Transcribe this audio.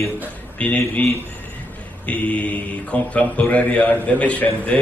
Bir nevi contemporary art demesem de.